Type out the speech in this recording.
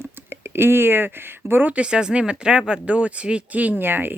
І боротися з ними треба до цвітіння.